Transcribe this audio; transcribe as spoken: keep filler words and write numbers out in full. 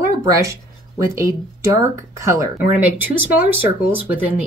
Our brush with a dark color. And we're gonna make two smaller circles within the